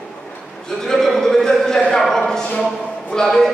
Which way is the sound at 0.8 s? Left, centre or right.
Centre.